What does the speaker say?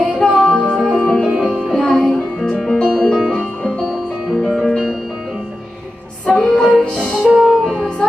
Long night. Someone shows.